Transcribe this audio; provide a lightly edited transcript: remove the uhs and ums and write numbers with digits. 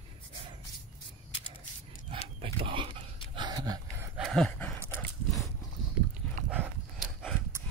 ไปต่อ